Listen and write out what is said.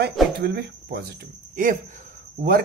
It will be positive. If work.